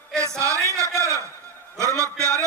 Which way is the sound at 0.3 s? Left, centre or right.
Right.